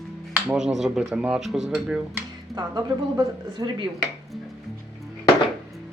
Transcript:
Можна зробити мачку з грибів. Так, добре було б з грибів.